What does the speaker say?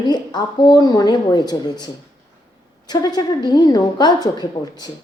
আপন মনে বয়ে চলেছে। ছোট ছোট ডিঙি নৌকাও চোখে পড়ছে।